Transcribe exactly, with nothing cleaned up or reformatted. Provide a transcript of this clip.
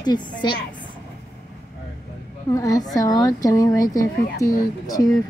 Fifty-six. I saw January fifty-two.